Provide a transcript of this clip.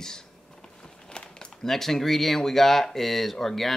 Next ingredient we got is organic.